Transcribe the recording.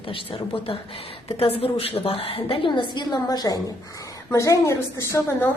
Теж ця робота така зворушлива. Далі у нас вілла Мажені. Мажені розташовано.